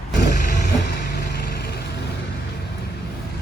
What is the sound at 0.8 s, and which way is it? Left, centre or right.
Vehicle, left.